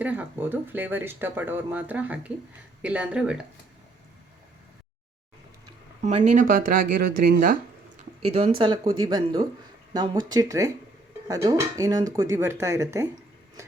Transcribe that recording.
ಹಾಕ್ಬೋದು. ಫ್ಲೇವರ್ ಇಷ್ಟಪಡೋರು ಮಾತ್ರ ಹಾಕಿ, ಇಲ್ಲಾಂದರೆ ಬೇಡ. ಮಣ್ಣಿನ ಪಾತ್ರೆ ಆಗಿರೋದ್ರಿಂದ ಇದೊಂದು ಸಲ ಕುದಿ ಬಂದು ನಾವು ಮುಚ್ಚಿಟ್ರೆ ಅದು ಇನ್ನೊಂದು ಕುದಿ ಬರ್ತಾ ಇರುತ್ತೆ.